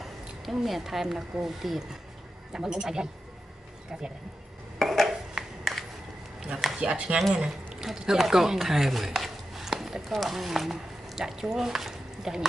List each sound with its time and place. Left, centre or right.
0.0 s speech: centre
4.7 s dishes: centre
5.6 s a sound: centre
6.8 s speech: right